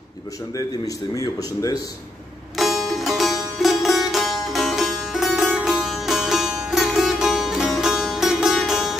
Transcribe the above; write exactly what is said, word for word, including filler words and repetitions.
Ju përshëndetje miqtë e mi, ju përshëndes.